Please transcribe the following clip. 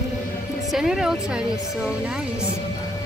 The scenery outside is so nice.